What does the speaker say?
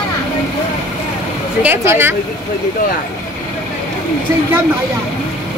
幾錢啊？佢幾多啊？ 4斤米啊！